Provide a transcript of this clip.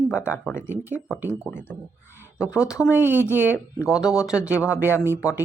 বা তারপরের দিনকে পটিং করে দেবো। তো প্রথমেই এই যে গত বছর যেভাবে আমি পটিং